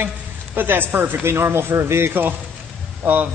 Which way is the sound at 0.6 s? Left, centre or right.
Right.